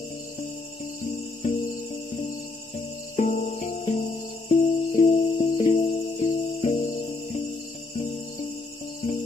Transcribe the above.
(no speech)